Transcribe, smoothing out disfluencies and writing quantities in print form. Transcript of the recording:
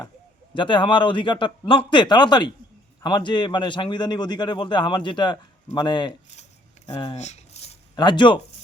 যাতে আমার অধিকারটা নকতে তাড়াতাড়ি, আমার যে মানে সাংবিধানিক অধিকারে বলতে আমার যেটা মানে রাজ্য।